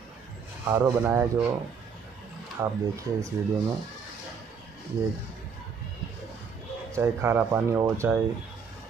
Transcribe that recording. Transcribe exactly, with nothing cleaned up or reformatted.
R O बनाया जो आप देखिए इस वीडियो में। ये चाहे खारा पानी हो चाहे।